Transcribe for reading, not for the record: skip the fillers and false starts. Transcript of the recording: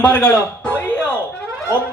ನಂಬರ್ಗಳು. ಅಯ್ಯೋ.